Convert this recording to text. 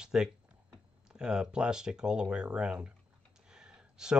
Thick plastic all the way around. So.